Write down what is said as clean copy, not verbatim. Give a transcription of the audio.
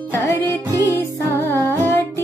धरती साडी।